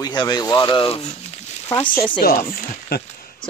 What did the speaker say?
We have a lot of processing them.